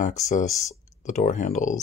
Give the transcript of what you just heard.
Access the door handles.